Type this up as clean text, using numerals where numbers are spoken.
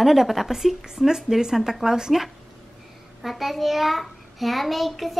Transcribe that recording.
Ana dapat apa sih Christmas dari Santa Clausnya? 私はヘアメイク。